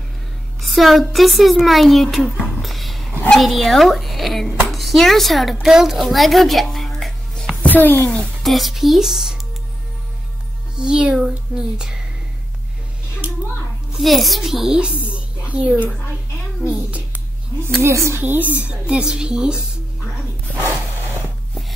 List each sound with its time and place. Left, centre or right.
0.6 s a child's voice: centre
2.6 s a sound: centre
3.3 s speech: centre
7.6 s a child's voice: left
8.1 s speech: centre
10.8 s a woman's voice: centre
13.9 s a child's voice: centre
14.8 s a sound: centre
17.8 s a woman's voice: right
18.2 s a woman's voice: right